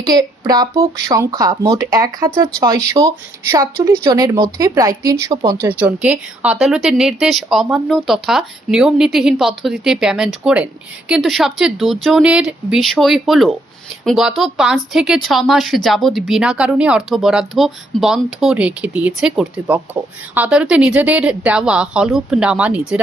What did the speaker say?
এদিকে প্রাপক সংখ্যা মোট 1647 জনের মধ্যে প্রায় 350 জনকে আদালতের নির্দেশ অমান্য তথা নিয়মনীতিহীন পদ্ধতিতে পেমেন্ট করেন। কিন্তু সবচেয়ে দুজনের বিষয় হল, গত 5 থেকে 6 মাস যাবৎ বিনা কারণে অর্থ বরাদ্দ বন্ধ রেখে দিয়েছে কর্তৃপক্ষ। আদালতে নিজেদের দেওয়া হলফনামা নিজেরা।